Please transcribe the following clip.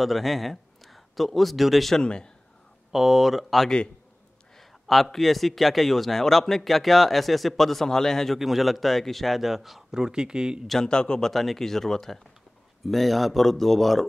रहे हैं, तो उस ड्यूरेशन में और आगे आपकी ऐसी क्या क्या योजना है और आपने क्या क्या ऐसे ऐसे पद संभाले हैं जो कि मुझे लगता है कि शायद रुड़की की जनता को बताने की ज़रूरत है। मैं यहाँ पर 2 बार।